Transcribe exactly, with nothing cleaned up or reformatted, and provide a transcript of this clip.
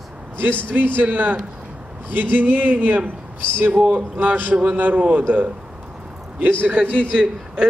Действительно единением всего нашего народа. Если хотите,